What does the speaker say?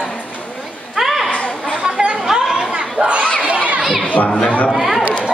ฟังนะครับ